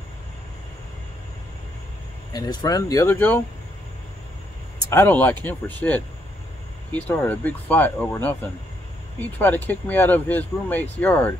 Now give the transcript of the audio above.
And his friend, the other Joe, I don't like him for shit. He started a big fight over nothing. He tried to kick me out of his roommate's yard.